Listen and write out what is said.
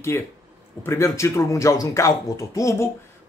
O primeiro título mundial de um carro com motor turbo.